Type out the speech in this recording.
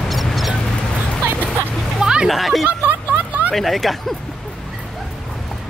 ไปไหน ไปไหน รถ ไปไหนกัน